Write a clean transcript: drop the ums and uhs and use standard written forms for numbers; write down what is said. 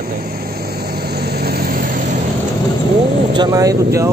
Hujan air jauh.